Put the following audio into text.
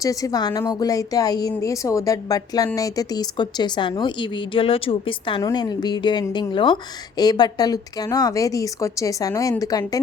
వచ్చేసి వానమొగులు అయితే అయ్యింది. సో that బట్టలన్నీ అయితే తీసుకొచ్చేసాను. ఈ వీడియోలో చూపిస్తాను నేను వీడియో ఎండింగ్లో ఏ బట్టలు ఉతికానో అవే తీసుకొచ్చేసాను. ఎందుకంటే.